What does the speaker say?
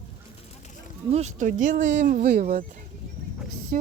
Ну что, делаем вывод. Все.